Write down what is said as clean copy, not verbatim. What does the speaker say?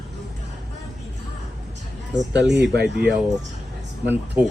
ลอตเตอรี่ใบเดียว มันถูก